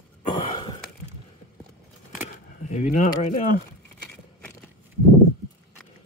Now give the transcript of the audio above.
Maybe not right now.